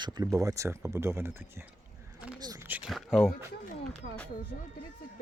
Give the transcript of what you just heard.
Щоб любуватися, побудовані такі стульчики. Ау. У цьому castle жило.